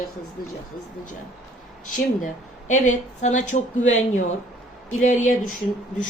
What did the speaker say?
Hızlıca, hızlıca. Şimdi evet, sana çok güveniyor. İleriye.